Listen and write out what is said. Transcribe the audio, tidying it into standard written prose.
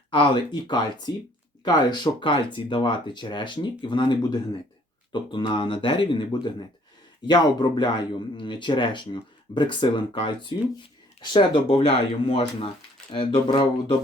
Але і кальцій. Каже, що кальцій давати черешні, і вона не буде гнити. Тобто на дереві не буде гнити. Я обробляю черешню брексилем кальцію. Ще додаю можна.